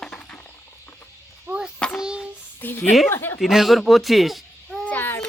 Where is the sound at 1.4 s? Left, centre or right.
Centre.